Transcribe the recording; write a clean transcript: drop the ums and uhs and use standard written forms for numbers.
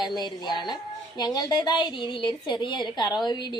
എന്ന് കരുതിയാണ് ഞങ്ങളുടേതായ രീതിയിൽ ഒരു ചെറിയൊരു കറവ വീഡിയോ.